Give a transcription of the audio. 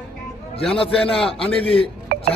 జనసేన అనేది.